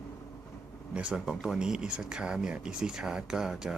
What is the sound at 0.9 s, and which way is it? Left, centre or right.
Speech, centre.